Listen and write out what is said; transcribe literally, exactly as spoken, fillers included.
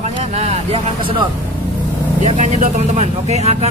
Nah, dia akan kesedot. Dia akan nyedot teman-teman. Oke, akan.